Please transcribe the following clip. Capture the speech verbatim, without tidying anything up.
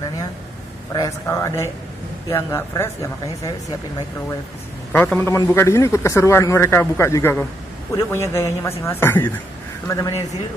Makanannya fresh. Kalau ada yang nggak fresh ya makanya saya siapin microwave di sini. Kalau teman-teman buka di sini ikut keseruan mereka buka juga kok. Udah punya gayanya masing-masing. Gitu. Teman-teman yang di sini.